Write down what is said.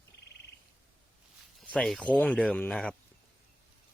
ใส่โค้งเดิมนะครับ